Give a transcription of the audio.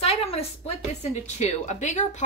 I'm going to split this into two. A bigger